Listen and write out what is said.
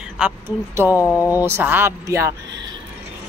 Appunto sabbia.